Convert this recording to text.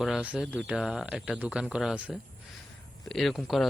করা আছে, দুইটা একটা দোকান করা আছে। তো এরকম করা।